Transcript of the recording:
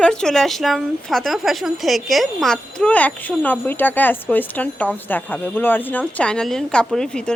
চলে আসলাম ফাতেমা ফ্যাশন থেকে। মাত্র 190 টাকা আজকে ওয়েস্টার্ন টপস দেখাবে। এগুলো original China linen কাপড়ের ভিতরে।